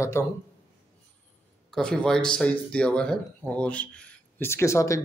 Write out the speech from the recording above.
आता हूँ, काफ़ी वाइड साइज दिया हुआ है और इसके साथ एक।